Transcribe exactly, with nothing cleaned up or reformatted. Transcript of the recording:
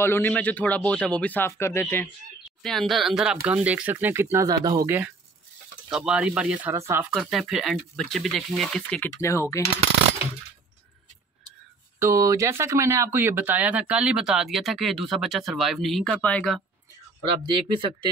Colony में जो थोड़ा बहुत है वो भी साफ़ कर देते हैं। अंदर अंदर आप गंद देख सकते हैं कितना ज़्यादा हो गया। तो अब बारी बारी ये सारा साफ़ करते हैं, फिर एंड बच्चे भी देखेंगे किसके कितने हो गए हैं। तो जैसा कि मैंने आपको ये बताया था, कल ही बता दिया था कि दूसरा बच्चा सर्वाइव नहीं कर पाएगा, और आप देख भी सकते हैं।